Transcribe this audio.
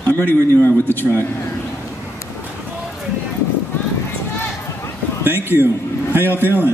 I'm ready when you are with the track. Thank you. How y'all feeling?